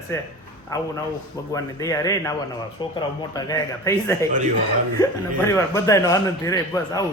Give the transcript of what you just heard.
છે. આવું ને આવું ભગવાનની દયા રે ને આવા નવા છોકરાઓ મોટા ગયા થઈ જાય અને પરિવાર બધાનો આનંદથી રહે, બસ આવું.